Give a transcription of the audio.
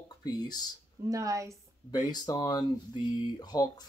Piece. Nice. Based on the Hulk.